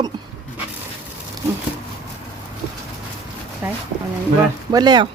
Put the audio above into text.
ใส่เอาอย่างนี้บ่เบิดแล้ว